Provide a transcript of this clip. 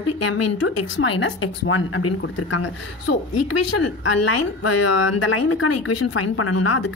To m into x minus x1 அப்படின்னு கொடுத்துருக்காங்க. So equation line, அந்த லைனுக்கான ஈக்குவேஷன் find பண்ணணும்னா அதுக்கு